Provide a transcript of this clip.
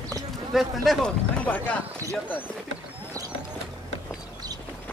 Ustedes pendejos, vengan para acá, idiotas.